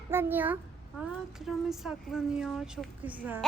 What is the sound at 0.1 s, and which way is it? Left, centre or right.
A child's voice, centre.